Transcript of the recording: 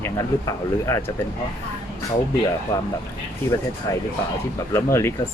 อย่างนั้นหรือเปล่าหรืออาจจะเป็นเพราะเขาเบื่อความแบบที่ประเทศไทยหรือเปล่าที่แบบละเมิดลิข